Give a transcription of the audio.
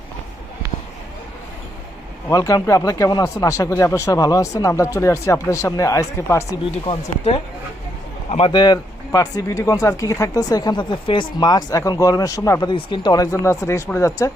Welcome to, আপনারা কেমন আছেন? আশা করি আপনারা সবাই ভালো আছেন। আমরা চলে আসছি আপনাদের সামনে আজকে পার্সি বিউটি কনসেপ্টে। আমাদের পার্সি বিউটি কনসেপ্ট আর কী কী থাকতেছে? এখান থাকতে ফেস মাস্ক। এখন গরমের সময় আপনাদের স্কিনটা অনেকজন আছে রেশ পড়ে যাচ্ছে।